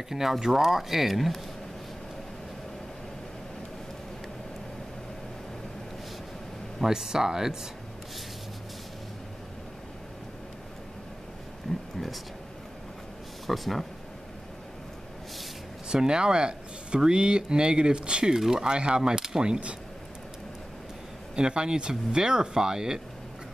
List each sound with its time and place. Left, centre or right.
0.1 s speech: centre
6.9 s speech: centre
11.7 s a sound: centre
13.5 s speech: centre
15.9 s speech: right
21.4 s speech: right